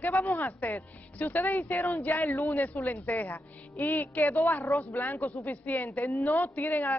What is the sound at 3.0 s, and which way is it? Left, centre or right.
Speech, left.